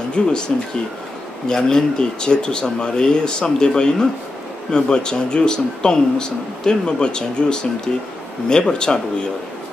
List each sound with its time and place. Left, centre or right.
0.1 s speech: left
1.5 s speech: centre